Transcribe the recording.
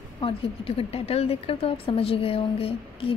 और ये वीडियो का टाइटल देखकर तो आप समझ ही गए होंगे कि।